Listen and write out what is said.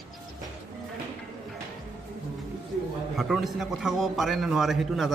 ভাটৌৰ নিচিনা কথা ক'ব পাৰে নে নোৱাৰে সেইটো নাজানো।